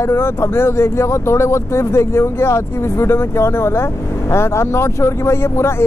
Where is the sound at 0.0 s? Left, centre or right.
Left.